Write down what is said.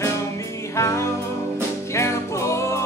Tell me how can a poor